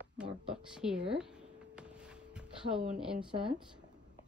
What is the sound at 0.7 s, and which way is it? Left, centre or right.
Speech, centre.